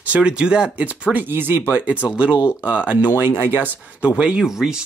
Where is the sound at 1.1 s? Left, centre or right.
Right.